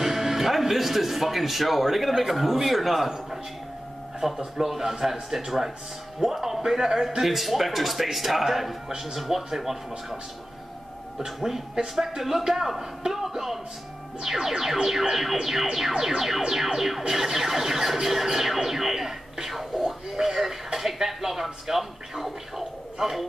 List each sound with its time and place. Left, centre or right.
0.0 s speech: centre
4.2 s speech: right
4.6 s music: centre
7.2 s speech: centre
9.0 s music: centre
11.4 s music: centre
19.8 s a man's voice: centre